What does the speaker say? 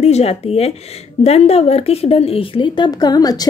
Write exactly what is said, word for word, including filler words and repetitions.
दी जाती है, then the work is done easily, तब काम अच्छे।